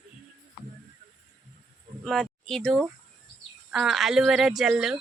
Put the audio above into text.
ಮತ್ತು ಇದು aloe vera gel.